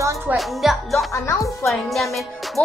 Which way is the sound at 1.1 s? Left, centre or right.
Left.